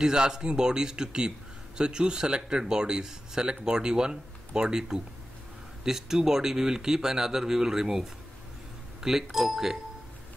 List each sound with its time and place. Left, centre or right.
0.0 s speech: centre